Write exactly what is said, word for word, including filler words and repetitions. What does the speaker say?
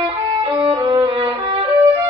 (no speech)